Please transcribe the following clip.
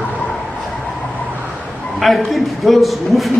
I think those who feel